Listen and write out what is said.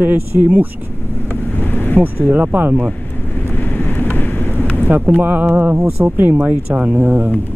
Și mușchi. Mușchi de la palmă. Și acum o să oprim aici în